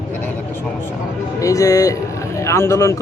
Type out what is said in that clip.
এটা হলো একটা সমস্যা। এই যে আন্দোলন।